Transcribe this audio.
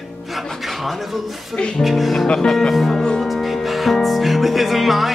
A carnival freak who can fold paper hats with his mind.